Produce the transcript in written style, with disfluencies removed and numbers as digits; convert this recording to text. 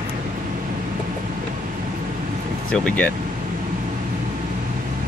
Let's see what we get.